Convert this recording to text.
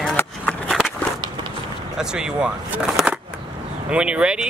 That's what you want. And when you're ready,